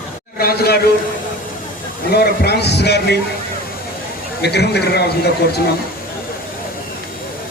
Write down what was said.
రాజు గారు, అన్నవరం ఫ్రాన్సిస్ గారిని విగ్రహం దగ్గర రావాల్సిందిగా కోరుతున్నాం.